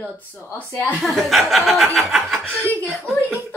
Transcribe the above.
Lotso. O sea, como que yo dije, uy, esto.